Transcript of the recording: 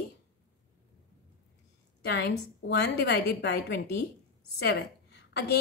Times 1 divided by 27. Again.